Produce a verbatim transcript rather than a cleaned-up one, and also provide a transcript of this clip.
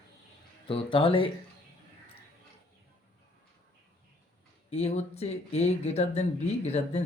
তো তাহলে এ হচ্ছে a greater than b greater than।